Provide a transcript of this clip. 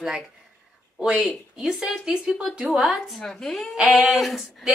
Like, wait, you said these people do what? And